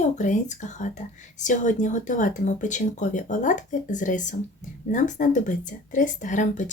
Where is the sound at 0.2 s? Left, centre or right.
Left.